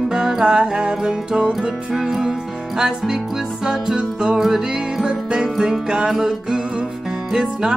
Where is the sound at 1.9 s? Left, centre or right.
Centre.